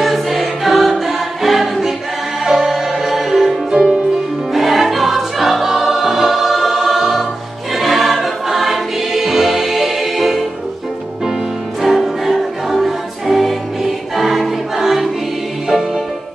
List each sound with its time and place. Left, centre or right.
0.0 s choir: centre
2.4 s music: centre
3.8 s music: right
4.6 s choir: centre
11.8 s music: centre
14.8 s choir: centre